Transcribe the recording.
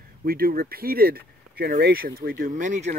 We do repeated generations. We do many generations.